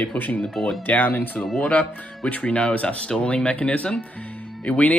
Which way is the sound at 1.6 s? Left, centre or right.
Left.